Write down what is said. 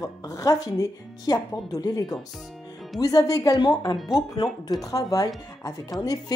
Raffiné qui apporte de l'élégance. Vous avez également un beau plan de travail avec un effet.